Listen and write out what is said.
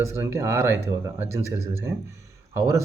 ಸಂಖ್ಯೆ 6 ಆಯ್ತು ಇವಾಗ ಅಜ್ಜನ ಸೇರಿಸಿದ್ರೆ. ಅವರ.